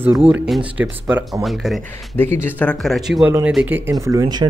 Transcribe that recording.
ज़रूर इन स्टेप्स पर अमल करें। देखिए जिस तरह कराची वालों ने देखिए इन्फ्लुएंशियल।